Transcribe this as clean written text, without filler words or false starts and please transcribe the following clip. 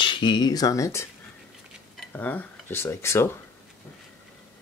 Cheese on it, just like so.